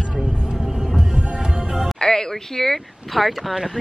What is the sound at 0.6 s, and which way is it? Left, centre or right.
Music, centre.